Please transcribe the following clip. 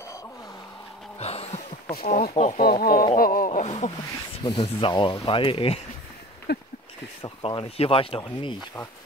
So eine Sauerei, ey. Das gibt's doch gar nicht. Hier war ich noch nie. Ich war